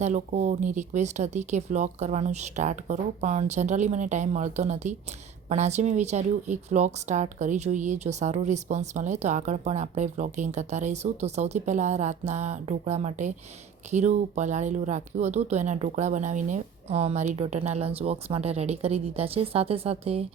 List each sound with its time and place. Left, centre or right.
0.0 s a woman's voice: right